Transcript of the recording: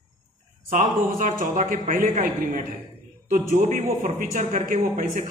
साल 2014 के पहले का एग्रीमेंट है, तो जो भी वो फॉरफीचर करके वो पैसे।